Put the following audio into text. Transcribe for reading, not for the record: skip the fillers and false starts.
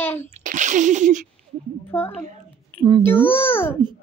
4, 2.